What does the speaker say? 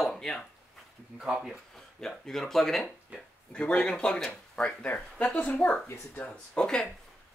Yeah. You can copy them. Yeah. You're going to plug it in? Yeah. Okay, where are you going to plug it in? Right there. That doesn't work. Yes, it does. Okay.